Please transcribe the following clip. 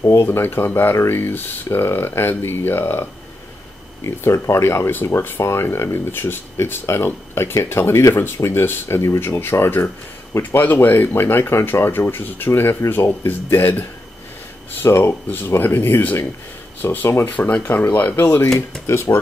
All the Nikon batteries and the third party obviously works fine. I mean, I can't tell any difference between this and the original charger, which, by the way, my Nikon charger, which is 2.5 years old, is dead. So this is what I've been using. So much for Nikon reliability. This works.